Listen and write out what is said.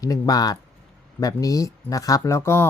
1 บาท แบบนี้นะครับ แล้วก็